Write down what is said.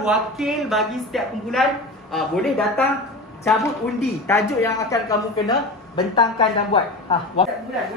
Wakil bagi setiap kumpulan boleh datang cabut undi tajuk yang akan kamu kena bentangkan dan buat. Wakil kumpulan.